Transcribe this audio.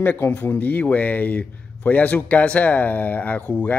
Me confundí, güey. Fui a su casa a jugar.